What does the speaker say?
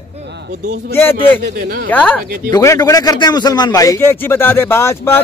वो दोस्त ये ना क्या टुकड़े टुकड़े करते हैं मुसलमान भाई। एक चीज बता दे, भाजपा।